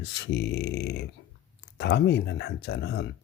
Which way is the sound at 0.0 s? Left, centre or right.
Left.